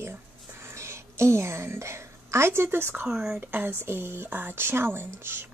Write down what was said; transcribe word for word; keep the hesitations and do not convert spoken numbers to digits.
And I did this card as a uh, challenge.